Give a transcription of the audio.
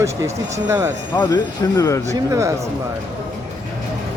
Hoş geçti, içinde versin. Hadi şimdi verecek. Şimdi versin bari.